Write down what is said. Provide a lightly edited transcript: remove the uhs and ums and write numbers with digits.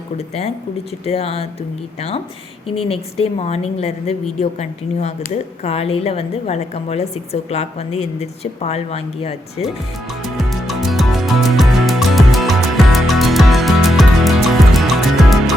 கொடுத்தேன். குடிச்சிட்டு தூங்கிட்டான். இனி நெக்ஸ்ட் டே மார்னிங்லேருந்து வீடியோ கண்டினியூ ஆகுது. காலையில் வந்து வழக்கம் போல் 6 o'clock வந்து எந்திரிச்சு பால் வாங்கியாச்சு.